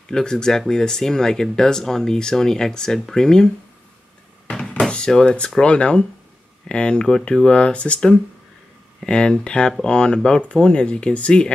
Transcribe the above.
It looks exactly the same like it does on the Sony XZ Premium. So let's scroll down and go to system and tap on about phone, as you can see.